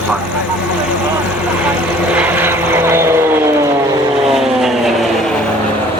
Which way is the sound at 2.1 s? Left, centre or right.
Centre.